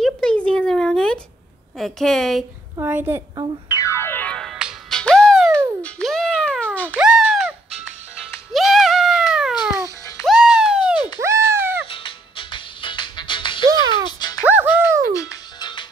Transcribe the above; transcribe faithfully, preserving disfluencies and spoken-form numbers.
You please dance around it? Okay. Alright then. Oh. Woo! Yeah! Ah! Yeah! Hey! Ah! Yes! Woohoo!